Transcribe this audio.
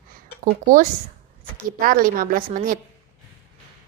Kukus sekitar 15 menit.